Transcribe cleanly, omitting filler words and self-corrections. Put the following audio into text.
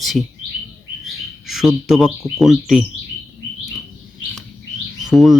শুদ্ধ বাক্য কোনটি? ফুল।